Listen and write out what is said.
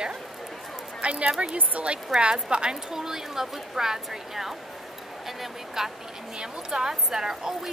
I never used to like brads, but I'm totally in love with brads right now. And then we've got the enamel dots that are always